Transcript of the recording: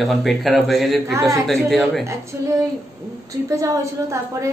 যখন পেট খারাপ হয়ে গেছে প্রিকশন তো নিতেই হবে। অ্যাকচুয়ালি ওই ট্রিপে যাওয়া হয়েছিল, তারপরে।